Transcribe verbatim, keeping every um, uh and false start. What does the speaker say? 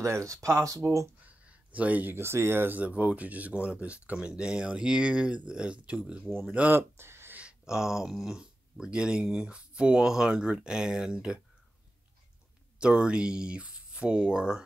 That is possible. So as you can see, as the voltage is going up, it's coming down here as the tube is warming up. Um, we're getting four hundred and thirty-four.